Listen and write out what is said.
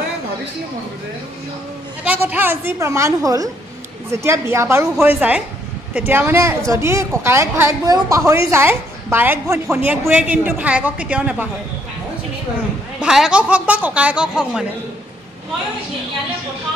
ভাবিছিলোঁ মনটোতে। এটা কথা আজি প্ৰমাণ হ'ল, যেতিয়া বিয়া বাৰু হৈ যায় তেতিয়া মানে যদি ককায়েক ভায়েকবোৰেও পাহৰি যায়, বায়েক ভনীয়েকবোৰে কিন্তু ভায়েকক কেতিয়াও নাপাহৰে। ভায়েকক হওক বা ককায়েকক হওক মানে।